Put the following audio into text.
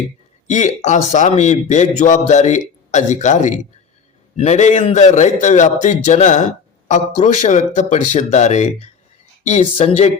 ಈ ಆಸಾಮಿ ಬೇಜವಾಬ್ದಾರಿ ಅಧಿಕಾರಿ ನಡೆಯಿಂದ ರೈತ ವ್ಯಾಪ್ತಿ ಜನ ಆಕ್ರೋಶ ವ್ಯಕ್ತಪಡಿಸಿದ್ದಾರೆ. ಈ ಸಂಜೆ.